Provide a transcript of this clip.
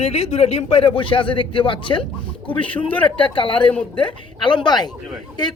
Ready, দুটো ডিম পাইরে বসে আছে দেখতে পাচ্ছেন, খুবই সুন্দর একটা কালারের মধ্যে। আলম ভাই, এই